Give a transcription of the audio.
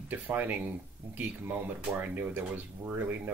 Defining geek moment where I knew there was really no